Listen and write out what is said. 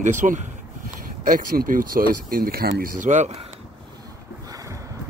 This one, excellent boot size in the Camrys as well.